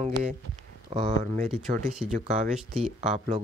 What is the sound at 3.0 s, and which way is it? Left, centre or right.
Speech, right.